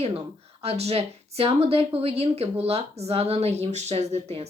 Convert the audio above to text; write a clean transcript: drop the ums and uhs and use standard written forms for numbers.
Чином, адже ця модель поведінки була задана їм ще з дитинства.